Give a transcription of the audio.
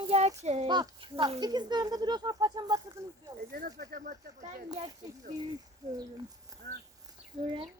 Gerçek. Bak bak ikisi de önümde duruyor, sonra paçamı batırdınız diyorlar. Ben gerçek bir körüm. Gören.